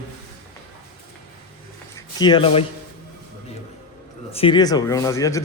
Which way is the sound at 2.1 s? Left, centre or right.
Centre.